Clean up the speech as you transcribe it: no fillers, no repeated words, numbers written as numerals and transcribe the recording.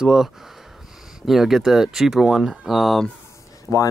Well, you know, get the cheaper one. Why